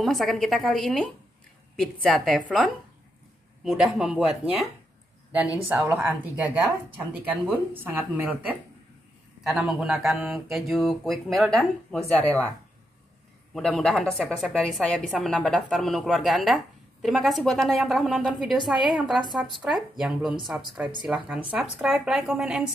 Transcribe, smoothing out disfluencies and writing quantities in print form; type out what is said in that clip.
Masakan kita kali ini pizza teflon, mudah membuatnya dan insya Allah anti gagal. Cantikan bun, sangat melted karena menggunakan keju quick melt dan mozzarella. Mudah-mudahan resep-resep dari saya bisa menambah daftar menu keluarga Anda. Terima kasih buat Anda yang telah menonton video saya, yang telah subscribe. Yang belum subscribe silahkan subscribe, like, comment, and